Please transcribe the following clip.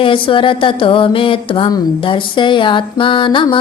తతో మే త్వం దర్శయాత్మానమ.